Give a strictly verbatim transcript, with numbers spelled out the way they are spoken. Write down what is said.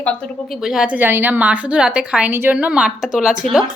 কতটুকু কি বোঝা যাচ্ছে জানি না, মা শুধু রাতে খায়নি জন্য মাঠটা তোলা ছিল।